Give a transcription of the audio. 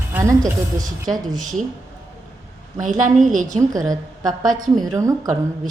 अनंत चतुर्दशीच्या दिवशी महिलांनी लेझीम करत बाप्पाची मिरवणूक काढून.